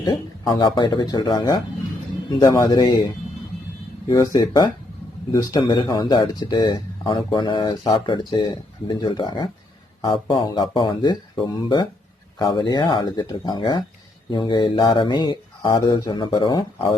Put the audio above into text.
அவங்க அப்பா கிட்ட போய் சொல்றாங்க, இந்த மாதிரி யோசேப்பை துஷ்ட மிருகம் வந்து அடிச்சுட்டு அவனுக்கு ஒன்று சாப்பிட்டு அடிச்சு அப்படின்னு சொல்றாங்க. அப்போ அவங்க அப்பா வந்து ரொம்ப கவலையா அழுதுட்டு இருக்காங்க. இவங்க எல்லாருமே ஆறுதல் சொன்ன பிறகும் அவர்.